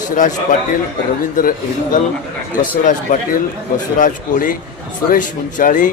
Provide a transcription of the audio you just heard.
Raj Patil, Ravindra Ilkal, Basavaraj Patil, Basavaraj Koli, Suresh Hunchalli.